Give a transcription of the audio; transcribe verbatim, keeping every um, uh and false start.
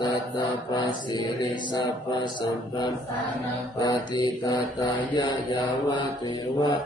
ตตาปาสิริสัพพสัมปัน ปฏิกตายะยาวะเทวะ